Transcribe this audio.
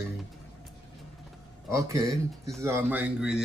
Okay, this is all my ingredients.